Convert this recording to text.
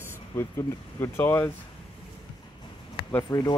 With good tyres. Left rear door.